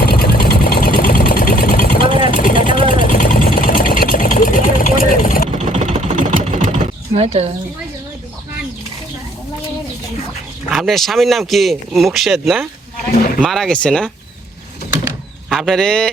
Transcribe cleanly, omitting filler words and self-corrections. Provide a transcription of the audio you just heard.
আপনার স্বামীর নাম কি মুকশেদ না? মারা গেছে না? আপনারে?